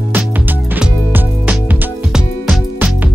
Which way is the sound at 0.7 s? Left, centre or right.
Centre.